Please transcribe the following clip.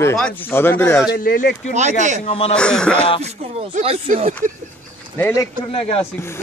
Adam biri aç. Leylek türüne gelsin amına koyayım ya. Leylek türüne gelsin.